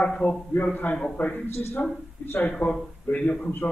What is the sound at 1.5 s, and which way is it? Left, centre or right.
Speech, left.